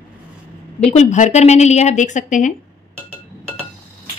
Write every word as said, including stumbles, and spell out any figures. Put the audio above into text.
बिल्कुल भरकर मैंने लिया है, आप देख सकते हैं।